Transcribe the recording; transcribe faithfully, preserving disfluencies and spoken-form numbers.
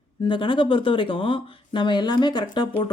இந்த கணக்கை பொறுத்த வரைக்கும் நம்ம எல்லாமே கரெக்டாக போட்டுருவோம்.